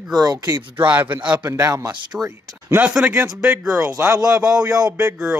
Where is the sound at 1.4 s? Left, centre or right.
Right.